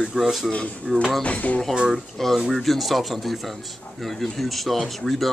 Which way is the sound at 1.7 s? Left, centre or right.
Centre.